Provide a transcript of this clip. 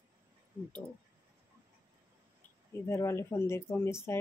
2। इधर वाले फंदे को हम इस साइड।